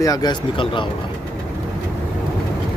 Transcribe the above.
या गैस निकल रहा होगा।